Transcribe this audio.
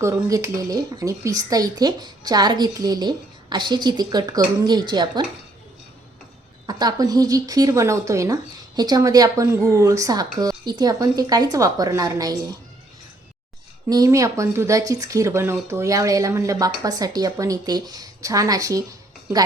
करून घेतलेले आणि पिस्ता इथे 4 घेतलेले, असेच इथे कट करून घ्यायचे आपण. आता आपण ही जी खीर बनवतोय ना, ह्याच्यामध्ये आपण गूळ, साखर इथे आपण ते काहीच वापरणार नाही आहे. नेहमी आपण दुधाचीच खीर बनवतो. यावेळेला म्हणलं बाप्पासाठी आपण इथे छान अशी.